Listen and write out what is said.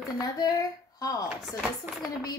Another haul. So this one's going to be